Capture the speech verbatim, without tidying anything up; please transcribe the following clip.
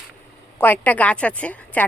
কয়েকটা গাছ আছে, চার।